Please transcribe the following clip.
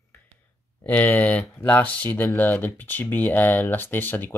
L'assi del PCB è la stessa di quella.